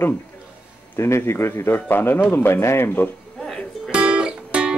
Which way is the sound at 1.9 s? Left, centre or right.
Left.